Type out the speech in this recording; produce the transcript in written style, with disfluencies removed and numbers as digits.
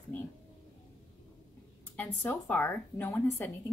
Me. And so far, no one has said anything.